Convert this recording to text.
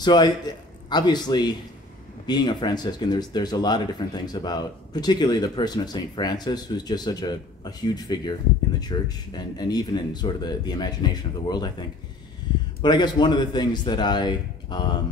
So I obviously, being a Franciscan, there's a lot of different things about, particularly the person of St. Francis, who's just such a huge figure in the church and even in sort of the imagination of the world, I think. But I guess one of the things that I